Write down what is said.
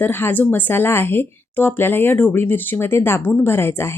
तर हा जो मसाला आहे तो आपल्याला या ढोबळी मिरचीमध्ये दाबून भरायचा आहे.